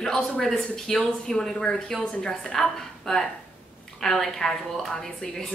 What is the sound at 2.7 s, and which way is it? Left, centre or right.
A woman's voice, centre.